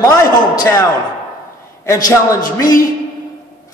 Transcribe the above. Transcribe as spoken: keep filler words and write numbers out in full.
My hometown and challenge me,